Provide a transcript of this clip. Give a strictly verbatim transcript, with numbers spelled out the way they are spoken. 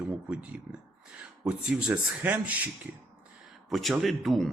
Тому подібне. Оці вже схемщики почали думати.